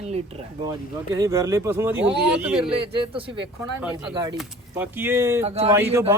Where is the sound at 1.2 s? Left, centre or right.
Centre.